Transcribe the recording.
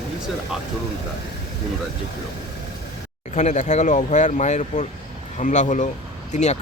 পুলিশের আচরণটা কোন রাজ্যে কীরকম? এখানে দেখা গেল অভয়ার মায়ের ওপর হামলা হলো, তিনি।